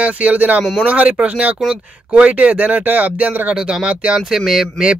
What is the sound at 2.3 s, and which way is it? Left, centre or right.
Speech, right.